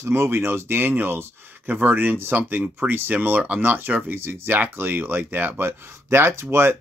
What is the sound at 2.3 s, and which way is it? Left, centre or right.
Speech, right.